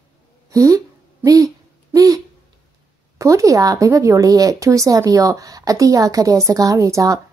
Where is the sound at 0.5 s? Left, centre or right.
Right.